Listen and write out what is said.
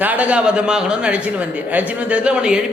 தாடகாவதமாகணும்னு அழைச்சின்னு வந்தேன். அழைச்சின்னு வந்த இடத்துல அவனை எழுப்பி.